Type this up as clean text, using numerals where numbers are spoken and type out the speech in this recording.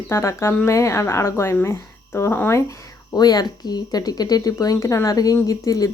ᱪᱮᱛᱟᱱ ᱨᱟᱠᱟᱵ ᱢᱮ ᱟᱨ ᱟᱬᱜᱚᱭ ᱢᱮ᱾ ᱛᱚ ᱦᱚᱸᱜᱼᱚᱭ ᱳᱭ ᱟᱨᱠᱤ ᱠᱟᱹᱴᱤᱡ ᱠᱟᱹᱴᱤᱡ ᱴᱤᱯᱟᱹᱣᱟᱹᱧ ᱠᱟᱱᱟ, ᱚᱱᱟ ᱨᱮᱜᱮᱧ ᱜᱤᱛᱤᱞ ᱞᱮᱫᱟ᱾